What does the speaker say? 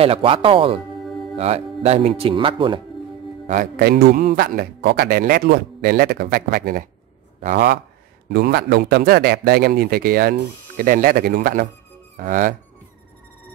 Là quá to rồi. Đấy, đây mình chỉnh mắt luôn này. Đấy, cái núm vặn này có cả đèn led luôn, đèn led ở cả vạch vạch này này. Đó, núm vặn đồng tâm rất là đẹp. Đây anh em nhìn thấy cái đèn led ở cái núm vặn không? Đấy.